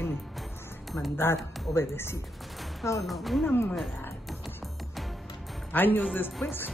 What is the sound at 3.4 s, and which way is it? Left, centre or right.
Speech, left.